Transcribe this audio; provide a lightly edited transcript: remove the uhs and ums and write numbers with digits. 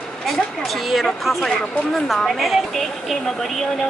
기계로 타서 이걸 뽑는 다음에.